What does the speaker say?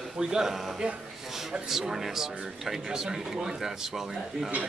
soreness or tightness or anything like that, swelling.